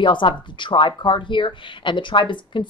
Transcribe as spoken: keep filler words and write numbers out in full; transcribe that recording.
We also have the tribe card here, and the tribe is